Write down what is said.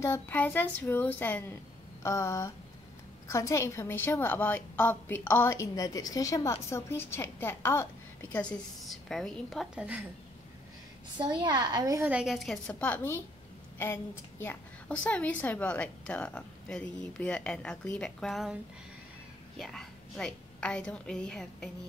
The prizes, rules, and contact information will be all in the description box, so please check that out because it's very important. So yeah, I really hope that you guys can support me. And yeah, also I'm really sorry about like the really weird and ugly background. Yeah, like I don't really have any.